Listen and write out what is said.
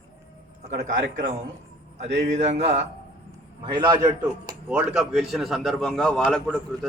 అక్కడ కార్యక్రమం. అదేవిధంగా మహిళా జట్టు వరల్డ్ కప్ గెలిచిన సందర్భంగా వాళ్ళకు కూడా.